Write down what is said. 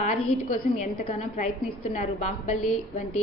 భారీ హిట్ కోసం ఎంతగానో ప్రయత్నిస్తున్నారు. బాహుబలి వంటి.